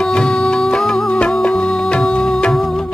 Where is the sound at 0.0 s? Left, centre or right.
Centre.